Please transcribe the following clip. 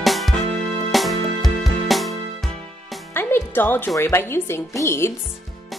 I make doll jewelry by using beads,